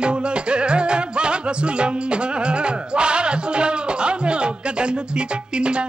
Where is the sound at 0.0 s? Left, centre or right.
Right.